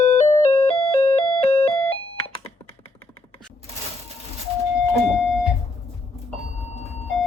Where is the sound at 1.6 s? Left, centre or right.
Centre.